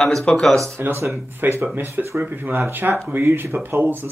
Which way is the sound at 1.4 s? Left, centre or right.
Right.